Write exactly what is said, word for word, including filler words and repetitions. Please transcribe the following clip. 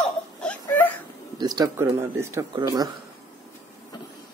Disturb করো না, disturb করো না।